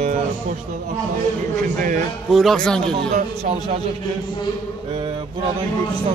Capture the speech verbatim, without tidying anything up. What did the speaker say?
Poçta atmaq mümkün deyil. Buyuraq zəng eləyək. Çalışacaq ki, e, buradan Gürcüstan.